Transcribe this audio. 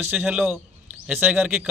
స్టేషన్లో ఎస్ఐ గారికి.